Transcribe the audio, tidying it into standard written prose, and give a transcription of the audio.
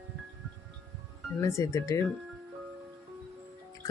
எண்ணெய் சேர்த்துட்டு.